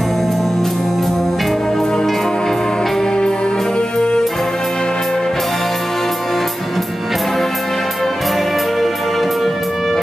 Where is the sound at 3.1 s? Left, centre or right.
Left.